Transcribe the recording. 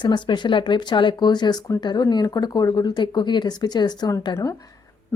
Special అటువైపు చాలా ఎక్కువ చేసుకుంటారు. నేను కూడా కోడిగుడ్లతో ఎక్కువగా ఈ రెసిపీ చేస్తూ ఉంటాను.